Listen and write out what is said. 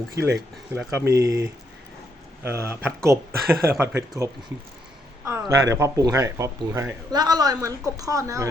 ขี้เหล็ก แล้วก็มี ผัดกบ ผัดเผ็ดกบ มาเดี๋ยวพ่อปรุงให้พ่อปรุงให้ แล้วอร่อยเหมือนกบทอดนะ